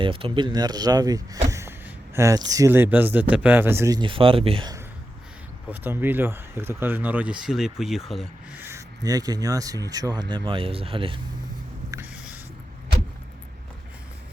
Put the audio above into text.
Автомобіль не ржавий, цілий, без ДТП, весь в рідній фарбі. По автомобілю, як то кажуть в народі, сіли і поїхали. Ніяких нюансів, нічого немає взагалі.